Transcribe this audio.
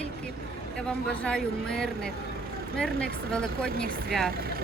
Я вам бажаю мирних, мирних великодніх свят.